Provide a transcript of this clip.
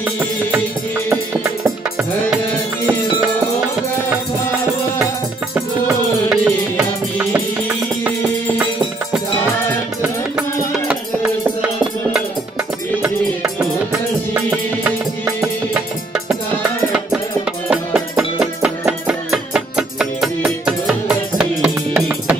हरनि रोग भव।